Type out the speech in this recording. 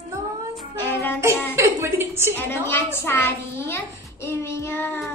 Nossa! Era minha, Bonitinho. Era minha tiarinha e minha.